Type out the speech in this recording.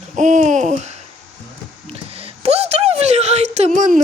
О. Поздравляйте мене.